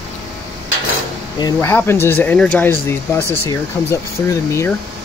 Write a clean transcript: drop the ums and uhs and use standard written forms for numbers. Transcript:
And what happens is it energizes these buses here. It comes up through the meter.